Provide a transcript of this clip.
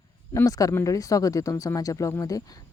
नमस्कार मंडळी, स्वागत आहे तुमचं माझ्या ब्लॉगमध्ये.